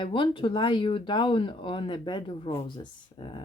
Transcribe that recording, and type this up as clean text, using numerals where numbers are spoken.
I want to lie you down on a bed of roses.